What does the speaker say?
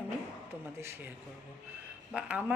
আমি তোমাদের শেয়ার করব। বা আমার।